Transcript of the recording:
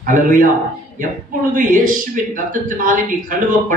அல்லேலூயா. எப்பொழுது இயேசுவின் ரத்தத்தினாலே நீ கழுவப்ப.